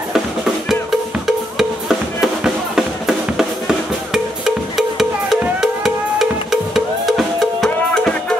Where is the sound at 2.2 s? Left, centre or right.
Centre.